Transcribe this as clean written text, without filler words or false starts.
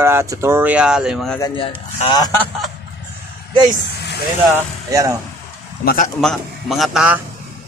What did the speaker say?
Tutorial, yung mga ganyan. Guys, ganito ah. Ayan oh. Mga ta.